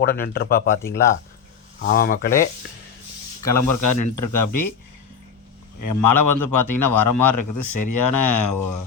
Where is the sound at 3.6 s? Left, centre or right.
Left.